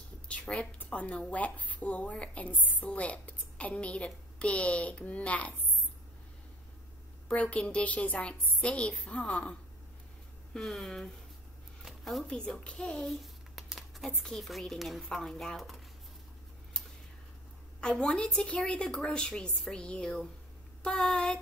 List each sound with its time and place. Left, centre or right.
0.3 s a woman's voice: centre
7.2 s a woman's voice: centre
10.5 s a woman's voice: centre
11.8 s a sound: centre
12.3 s a woman's voice: centre
13.0 s a sound: centre
14.2 s a woman's voice: centre
17.7 s a woman's voice: centre